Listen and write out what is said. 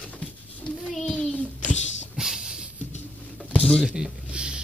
Wih.